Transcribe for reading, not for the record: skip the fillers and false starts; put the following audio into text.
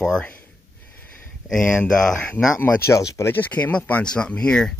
Far. And not much else, but I just came up on something here.